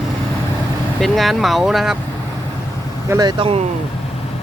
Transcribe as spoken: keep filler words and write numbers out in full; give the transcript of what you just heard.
เป็นงานเหมานะครับ ก็เลยต้อง